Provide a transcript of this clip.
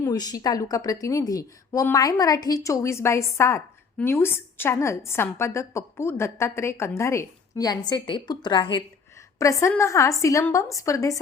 मुळशी तालुका प्रतिनिधी व माय Marathi 24x7 news channel संपादक पप्पू दत्तात्रय कंधारे यांचे ते पुत्र आहेत. प्रसन्न हा सिलंबम स्पर्धेसाठी.